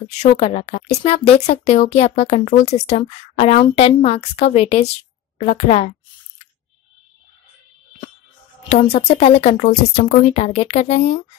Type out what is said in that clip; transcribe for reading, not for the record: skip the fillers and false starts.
Show कर रखा है। इसमें आप देख सकते हो कि आपका control system around 10 marks का वेटेज रख रहा है। तो हम सबसे पहले कंट्रोल सिस्टम को ही टारगेट कर रहे हैं।